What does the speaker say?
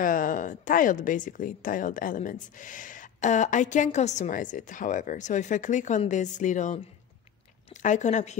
tiled, basically, tiled elements. I can customize it, however. So if I click on this little icon up